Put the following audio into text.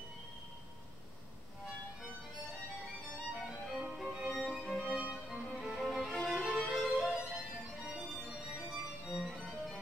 (no speech)